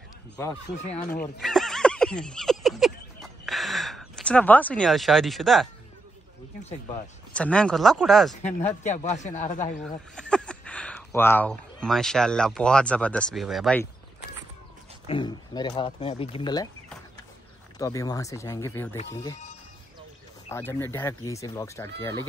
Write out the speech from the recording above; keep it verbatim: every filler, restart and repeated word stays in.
बस छुस अनहोर। ژٕ बासनी आज शादी शुदा। वह कम सत बास। ژٕ मेन खुद लकुट आज। नत क्या बासन अर्दाह वुहर। वाह माशाअल्लाह, बहुत ज़बरदस्त व्यू है भाई। मेरे हाथ में अभी गिम्बल है, तो अभी वहाँ से जाएंगे, व्यू देखेंगे। आज हमने डायरेक्ट यहीं से व्लॉग स्टार्ट किया है, लेकिन।